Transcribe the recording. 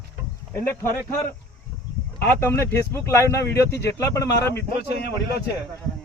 એટલે ખરેખર આ તમને ફેસબુક લાઈવના વિડીયોથી જેટલા પણ મારા મિત્રો છે, અહીંયા વડીલો છે.